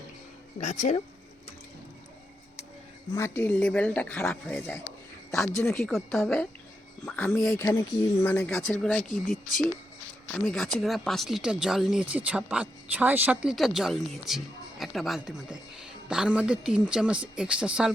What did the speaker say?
গাছের মাটির লেভেলটা খারাপ হয়ে যায়। তার জন্য কী করতে হবে, আমি এইখানে কি মানে গাছের গোড়ায় কি দিচ্ছি, আমি গাছের গোড়ায় 5 লিটার জল নিয়েছি, 6-7 লিটার জল নিয়েছি একটা বালতির মধ্যে। তার মধ্যে 3 চামচ এক্সট্রা।